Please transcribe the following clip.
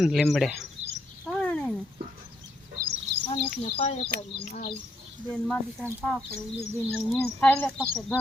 લીમડે. ત્રણેયને. આને એકને પાયે પાય, આ બેન મા દીકરાને પાવા પડે, ઓલી બેન ખાઈ લે પછી.